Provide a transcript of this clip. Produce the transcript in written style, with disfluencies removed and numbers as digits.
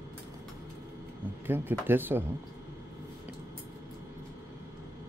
그냥 됐어.